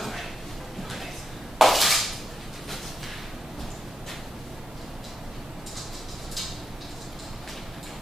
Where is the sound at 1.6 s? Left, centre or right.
Centre.